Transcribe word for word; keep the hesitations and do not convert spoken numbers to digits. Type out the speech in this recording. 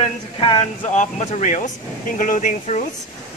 Kinds of materials, including fruits.